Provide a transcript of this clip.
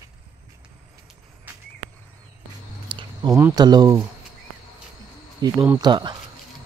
Um talou. It um tah.